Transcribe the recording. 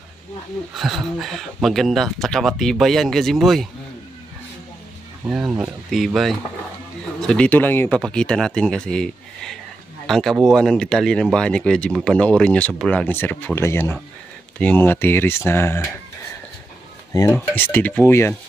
Maganda, tsaka matibay yan, Kuya Jimboy. Yan, matibay. So dito lang yung ipapakita natin kasi ang kabuuan ng detalye ng bahay ni Kuya Jimboy, panoorin nyo sa vlog ni Sir Paul. Ayan o. Ito yung mga tiris na ayan o, steel po yan.